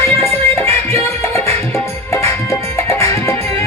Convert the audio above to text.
ত্যায্য।